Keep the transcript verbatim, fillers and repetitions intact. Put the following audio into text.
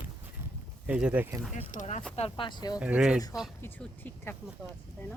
এই যে দেখেন, দেখো রাস্তার পাশে অথচ Red. সবকিছু ঠিকঠাক মতো আছে, তাই না?